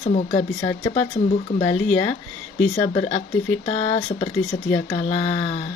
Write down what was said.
Semoga bisa cepat sembuh kembali ya, bisa beraktivitas seperti sedia kala.